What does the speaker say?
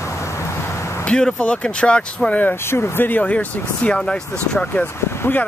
Beautiful looking truck. Just want to shoot a video here so you can see how nice this truck is. We got